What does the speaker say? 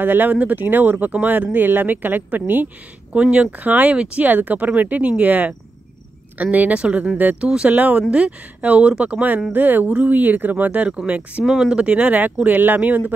அதெல்லாம் வந்து பார்த்திங்கன்னா ஒரு பக்கமாக இருந்து எல்லாமே கலெக்ட் பண்ணி கொஞ்சம் காய வச்சு அதுக்கப்புறமேட்டு நீங்கள் அந்த என்ன சொல்கிறது, இந்த தூசெல்லாம் வந்து ஒரு பக்கமாக இருந்து உருவி எடுக்கிற மாதிரி தான் இருக்கும். மேக்ஸிமம் வந்து பார்த்திங்கன்னா ரேக்கூடு எல்லாமே வந்து.